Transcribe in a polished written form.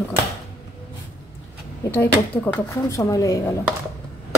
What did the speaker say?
এটাই করতে কতক্ষণ সময় লেগে গেল।